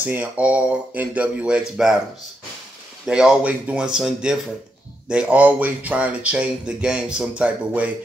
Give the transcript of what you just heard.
Seeing all NWX battles. They always doing something different. They always trying to change the game some type of way.